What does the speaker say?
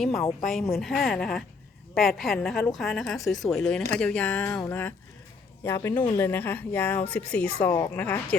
นี่เหมาไป15,000นะคะ8แผ่นนะคะ ลูกค้านะคะ สวยๆเลยนะคะ ยาวๆนะคะ ยาวไปนู่นเลยนะคะ ยาว14ศอกนะคะ